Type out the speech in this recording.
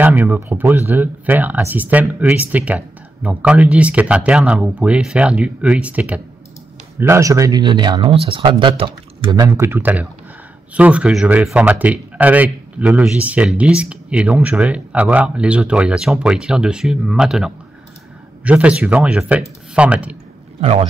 Il me propose de faire un système ext4. Donc quand le disque est interne, vous pouvez faire du ext4. Là, je vais lui donner un nom, ça sera data, le même que tout à l'heure. Sauf que je vais le formater avec le logiciel disque et donc je vais avoir les autorisations pour écrire dessus maintenant. Je fais suivant et je fais formater. Alors